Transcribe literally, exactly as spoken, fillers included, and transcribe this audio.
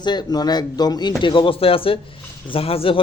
মানে একদম ইনটেক অবস্থায় আছে। জাহাজে।